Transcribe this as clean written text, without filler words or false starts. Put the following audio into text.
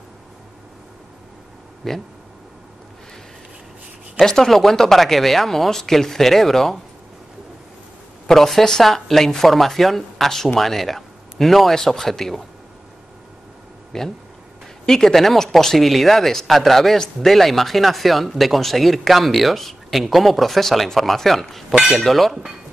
¿Bien? Esto os lo cuento para que veamos que el cerebro procesa la información a su manera, no es objetivo. ¿Bien? Y que tenemos posibilidades a través de la imaginación de conseguir cambios en cómo procesa la información, porque el dolor